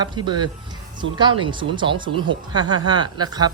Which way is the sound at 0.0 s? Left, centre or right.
Centre.